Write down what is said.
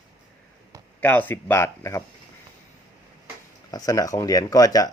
90 บาทนะครับ ลักษณะของเหรียญก็จะ